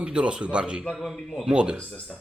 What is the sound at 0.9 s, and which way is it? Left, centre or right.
Speech, centre.